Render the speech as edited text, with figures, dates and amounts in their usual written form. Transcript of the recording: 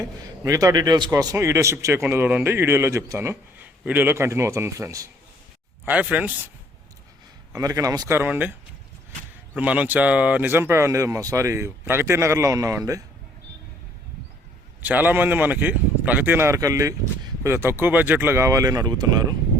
మిగతా డీటెయిల్స్ కోసం video skip చేయకుండా చూడండి, వీడియోలో చెప్తాను. వీడియోలో కంటిన్యూ అవుతాను friends. Hi friends, అందరికీ నమస్కారం అండి. ఇప్పుడు మనం ప్రగతి నగర్లో ఉన్నామండి. చాలామంది మనకి ప్రగతి నగర్ కల్లి కొద్దిగా తక్కువ బడ్జెట్లో కావాలి అని అడుగుతున్నారు.